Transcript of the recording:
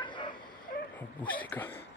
Августика.